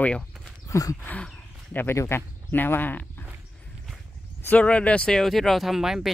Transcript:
เวล เดี๋ยวไปดูกันนะว่า โซลาร์เซลล์ที่เราทำไว้มันเป็น